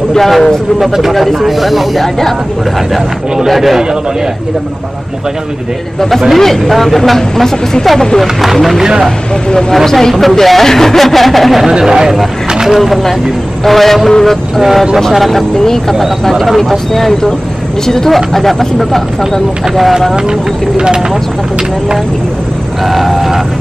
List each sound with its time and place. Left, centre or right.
0.1 s speech: centre
0.7 s speech: centre
3.4 s speech: centre
5.9 s speech: centre
9.5 s speech: centre
11.8 s speech: centre
15.5 s speech: centre
15.9 s speech: centre
20.2 s speech: right
22.8 s speech: centre